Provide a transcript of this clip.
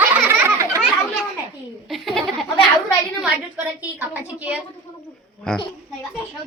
अबे आवरून राहिली ना, वाढदिवस करायची, कापाची केक. हा.